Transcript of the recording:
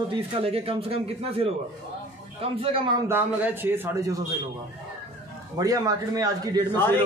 30 का लेके कम से कम कितना सेल होगा? कम से कम हम दाम लगाए 600-650 सेल होगा। बढ़िया मार्केट में आज की डेट में सेल।